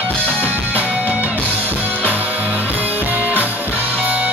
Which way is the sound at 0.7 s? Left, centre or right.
Right.